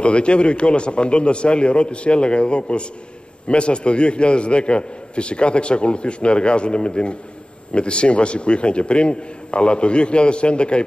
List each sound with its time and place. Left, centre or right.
0.0 s a man's voice: left